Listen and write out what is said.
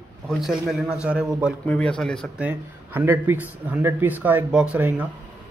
Wholesale में लेना चाह रहे हैं वो बल्क में भी ऐसा ले सकते हैं। 100 पीस का एक बॉक्स रहेगा।